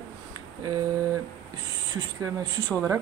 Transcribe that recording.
Süsleme, süs olarak.